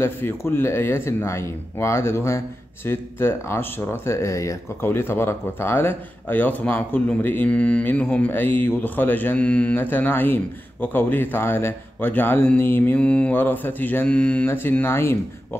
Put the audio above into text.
في كل آيات النعيم، وعددها 16 آية، كقوله تبارك وتعالى: أيطمع كل امرئ منهم أن يدخل جنة نعيم، وقوله تعالى: واجعلني من ورثة جنة النعيم.